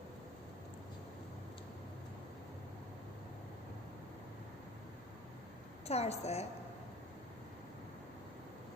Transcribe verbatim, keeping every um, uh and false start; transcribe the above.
Terse.